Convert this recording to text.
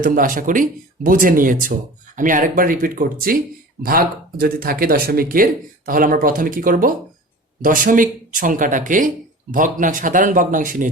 তোমরা আশা করি বুঝে নিয়েছো। আমি আরেকবার রিপিট করছি, ভাগ যদি থাকে দশমিকের, তাহলে আমরা প্রথমে কি করব? দশমিক সংখ্যাটাকে সাধারণ ভগ্নাংশে নিয়ে।